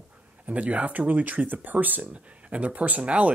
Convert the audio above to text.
And that you have to really treat the person and their personality.